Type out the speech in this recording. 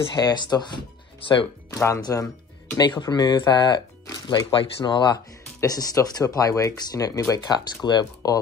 This is hair stuff, so random makeup remover, like wipes and all that. This is stuff to apply wigs, you know, my wig caps, glue, all.